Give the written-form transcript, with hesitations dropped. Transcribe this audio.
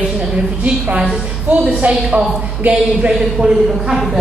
And refugee crisis for the sake of gaining greater political capital.